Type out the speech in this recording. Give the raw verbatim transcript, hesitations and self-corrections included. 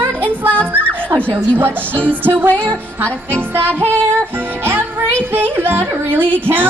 And flounce. I'll show you what shoes to wear, how to fix that hair, everything that really counts.